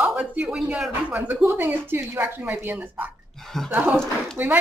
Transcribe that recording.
Let's see what we can get out of these ones. The cool thing is, too, you actually might be in this pack. So we might.